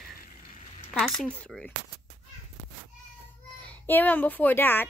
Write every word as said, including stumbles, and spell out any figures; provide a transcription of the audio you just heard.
Passing through. Even before that,